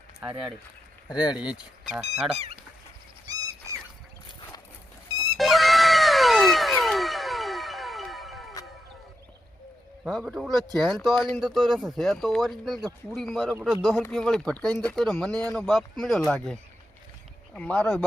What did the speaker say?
હા, ready. Ready જ. હા, હાડો. હા બેટો, ઓલો ચેન તો આલીને જતો રહેશે, છે તો ઓરિજિનલ કે પૂરી? મારો બેટો 10 રૂપિયા વાળી ભટકાઈને જતો રહ્યો. મને એનો બાપ મળ્યો લાગે. મારો.